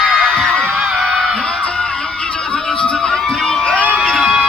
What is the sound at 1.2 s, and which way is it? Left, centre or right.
Music, centre.